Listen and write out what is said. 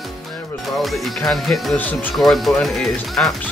There as well that you can hit the subscribe button. It is absolutely